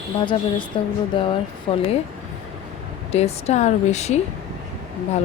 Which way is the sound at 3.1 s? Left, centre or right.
Left.